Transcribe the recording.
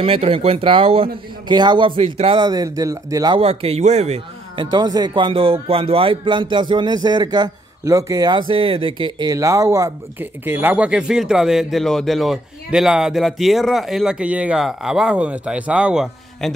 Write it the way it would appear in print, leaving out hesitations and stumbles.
Metros encuentra agua, que es agua filtrada del agua que llueve. Entonces, cuando hay plantaciones cerca, lo que hace es de que el agua que filtra de la tierra es la que llega abajo donde está esa agua.